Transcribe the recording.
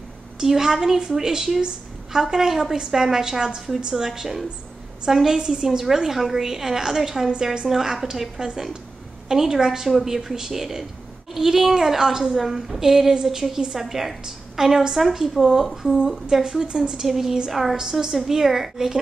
Do you have any food issues? How can I help expand my child's food selections? Some days he seems really hungry, and at other times there is no appetite present. Any direction would be appreciated. Eating and autism, it is a tricky subject. I know some people who their food sensitivities are so severe they can